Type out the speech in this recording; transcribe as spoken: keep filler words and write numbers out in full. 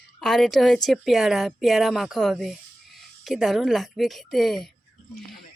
আর এটা হয়েছে পেয়ারা, পেয়ারা মাখা হবে, কি দারুণ লাগবে খেতে।